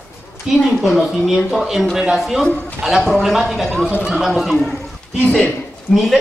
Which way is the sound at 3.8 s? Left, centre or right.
Centre.